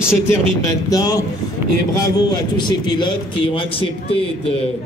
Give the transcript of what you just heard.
Se termine maintenant et bravo à tous ces pilotes qui ont accepté de.